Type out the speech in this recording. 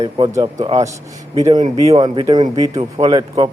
পর্যাপ্ত আঁশ, vitamin B1, vitamin B2, folate, copper.